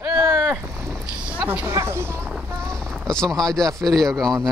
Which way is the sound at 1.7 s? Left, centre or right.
Right.